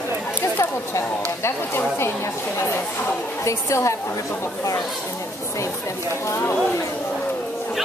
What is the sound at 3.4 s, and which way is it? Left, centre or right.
Speech, left.